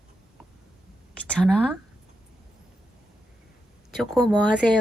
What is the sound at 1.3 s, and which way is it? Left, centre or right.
Speech, centre.